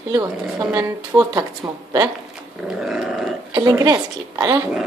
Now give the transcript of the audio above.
Det låter som en tvåtaktsmoppe. Eller en gräsklippare.